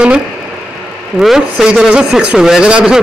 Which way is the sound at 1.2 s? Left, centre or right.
Centre.